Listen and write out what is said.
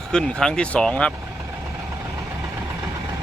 ขึ้นครั้งที่สองครับ